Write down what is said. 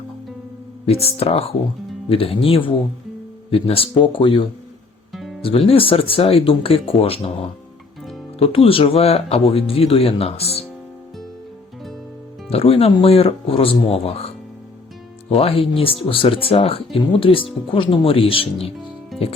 Від страху, від гніву, від неспокою. Звільни серця і думки кожного, хто тут живе або відвідує нас. Даруй нам мир у розмовах, лагідність у серцях і мудрість у кожному рішенні, яке